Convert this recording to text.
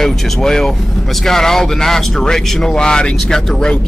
Coach as well. It's got all the nice directional lighting. It's got the rope